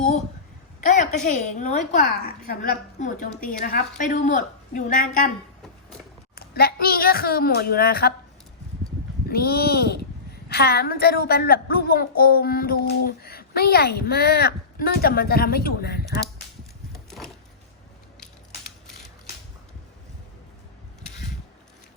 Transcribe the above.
กระฉับกระเฉงน้อยกว่าสำหรับโหมดโจมตีนะครับ ไปดูโหมดอยู่นานกัน และนี่ก็คือโหมดอยู่นานครับ นี่ฐานมันจะดูเป็นแบบรูปวงกลมดูไม่ใหญ่มาก เนื่องจากมันจะทำให้อยู่นานครับ